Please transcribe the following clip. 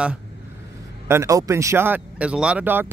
an open shot, as a lot of dog